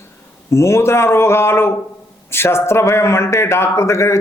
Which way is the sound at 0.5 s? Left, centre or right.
Left.